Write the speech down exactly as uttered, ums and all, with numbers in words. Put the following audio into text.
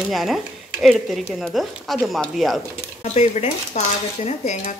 ഞാൻ എടുത്തിരിക്കുന്നത്. അത് മതിയാകും. അപ്പോൾ ഇവിടെ പാകത്തിന് തേങ്ങ.